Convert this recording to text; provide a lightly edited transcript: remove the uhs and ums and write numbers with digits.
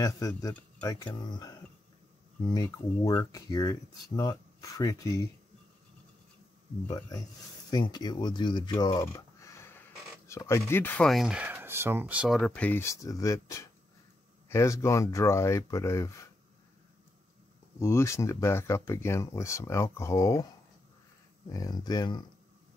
Method that I can make work here. It's not pretty, but I think it will do the job. So I did find some solder paste that has gone dry, but I've loosened it back up again with some alcohol, and then